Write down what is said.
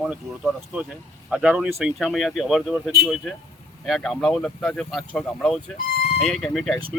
જોડતો રસ્તો છે. હજારોની સંખ્યામાં અહીંયાથી અવર જવર થતી હોય છે. અહીંયા ગામડાઓ લગતા છે, 5-6 ગામડાઓ છે. અહીંયા એક એમઈટી હાઈસ્કૂલ.